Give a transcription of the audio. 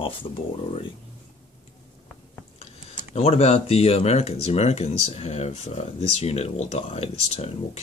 Off the board already. Now what about the Americans? The Americans have this unit will die this turn. We'll